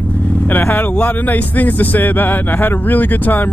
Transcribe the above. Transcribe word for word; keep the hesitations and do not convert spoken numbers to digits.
And I had a lot of nice things to say about it, and I had a really good time.